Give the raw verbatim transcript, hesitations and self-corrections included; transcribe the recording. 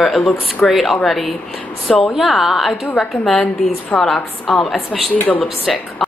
It looks great already. So yeah, I do recommend these products, um, especially the lipstick.